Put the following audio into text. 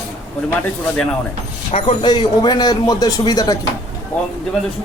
ওই মাটির চুলা দেনা অনেক। এখন এই ওভেনের মধ্যে সুবিধাটা কি? যেমন।